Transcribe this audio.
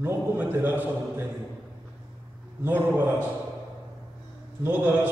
No cometerás adulterio, no robarás, no darás.